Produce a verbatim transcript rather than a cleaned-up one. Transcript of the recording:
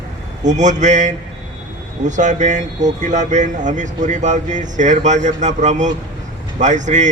કુમુદબેન, ઉષાબેન, કોકિલાબેન, અમીશપુરી બાવજી, શહેર ભાજપના પ્રમુખ ભાઈ શ્રી.